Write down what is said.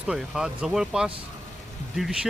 हा जवळपास 150.